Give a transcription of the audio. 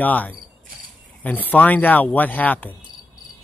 And find out what happened.